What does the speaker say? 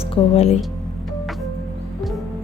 కోవాలి.